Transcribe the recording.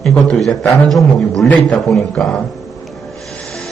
이것도 이제 다른 종목이 물려 있다 보니까.